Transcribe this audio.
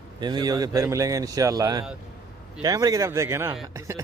ज़िंदगी होगी फिर मिलेंगे इंशाअल्लाह। कैमरे की तरफ देखें ना।